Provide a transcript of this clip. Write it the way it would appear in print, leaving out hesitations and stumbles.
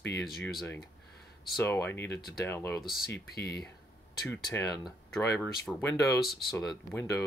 is using. So I needed to download the CP210 drivers for Windows so that